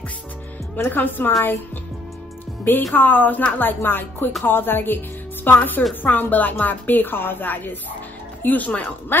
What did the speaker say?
When it comes to my big hauls, not like my quick hauls that I get sponsored from, but like my big hauls that I just use my own money.